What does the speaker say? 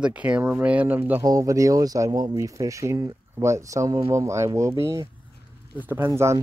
The cameraman of the whole videos. I won't be fishing, but some of them I will be. Just depends on